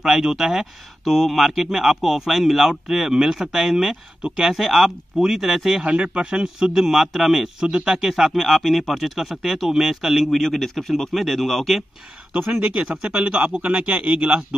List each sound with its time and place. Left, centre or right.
0.0 s speech: centre
6.1 s speech: centre
12.5 s speech: right